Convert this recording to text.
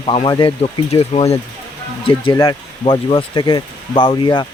আমাদের দক্ষিণ চব্বিশ পরগনা যে জেলার বজবজ থেকে বাউরিয়া।